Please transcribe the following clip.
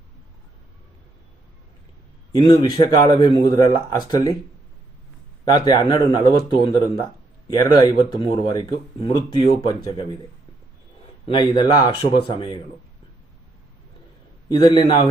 ಇನ್ನು ವಿಷಕಾಲವೇ ಮುಗಿದ್ರಲ್ಲ, ಅಷ್ಟರಲ್ಲಿ ರಾತ್ರಿ 12:41ರಿಂದ 2:53ವರೆಗೂ ಮೃತ್ಯು ಪಂಚಕವಿದೆ. ಇದೆಲ್ಲ ಅಶುಭ ಸಮಯಗಳು. ಇದರಲ್ಲಿ ನಾವು.